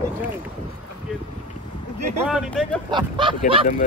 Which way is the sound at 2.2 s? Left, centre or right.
Centre.